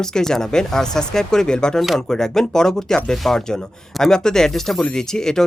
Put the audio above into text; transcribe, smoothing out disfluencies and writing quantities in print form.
করে জানাবেন আর সাবস্ক্রাইব করে বেল বাটনটা অন করে রাখবেন পরবর্তী আপডেট পাওয়ার জন্য। আমি আপনাদের অ্যাড্রেসটা বলে দিচ্ছি, এটা।